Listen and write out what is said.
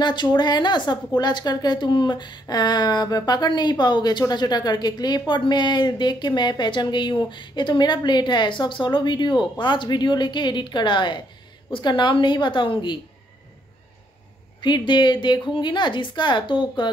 चोर है ना, सब कोलाज कर कर तुम पकड़ नहीं पाओगे, छोटा छोटा करके। क्ले पॉट में देख के मैं पहचान गई हूँ, ये तो मेरा प्लेट है। सब सोलो वीडियो, 5 वीडियो लेके एडिट करा है, उसका नाम नहीं बताऊंगी, फिर देखूंगी ना जिसका, तो।